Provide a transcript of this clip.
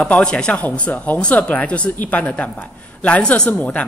包起来，像红色，红色本来就是一般的蛋白，蓝色是膜蛋。